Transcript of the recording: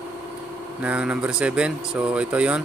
Ng number 7. So ito yon.